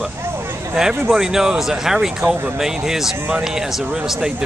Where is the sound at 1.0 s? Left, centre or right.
Centre.